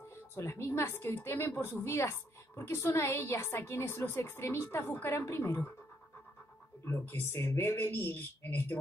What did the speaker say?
Son las mismas que hoy temen por sus vidas, porque son a ellas a quienes los extremistas buscarán primero. Lo que se ve venir en este